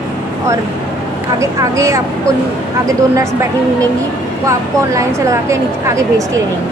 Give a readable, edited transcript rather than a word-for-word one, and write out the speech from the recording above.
और आगे आगे आपको आगे दो नर्स बैठी मिलेंगी, वो आपको लाइन से लगा के आगे भेजती रहेंगी।